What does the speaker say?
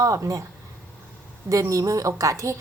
อบเนี่ย เดือนนี้มีโอกาสที่